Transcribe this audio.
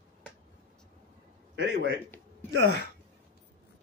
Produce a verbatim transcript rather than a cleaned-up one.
Anyway, uh,